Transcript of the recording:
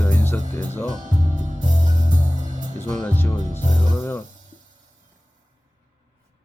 Insert에서 이 소리를 지워줬어요. 그러면.